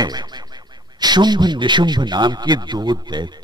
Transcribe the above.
शुंभ निशुंभ नाम के दो दैत्य।